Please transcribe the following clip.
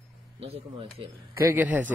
No sé cómo decirlo. ¿Qué quieres decir?